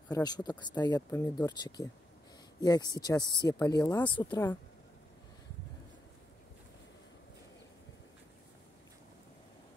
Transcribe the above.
Хорошо так стоят помидорчики. Я их сейчас все полила с утра.